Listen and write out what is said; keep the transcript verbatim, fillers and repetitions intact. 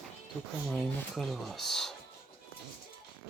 Тут маємо колес.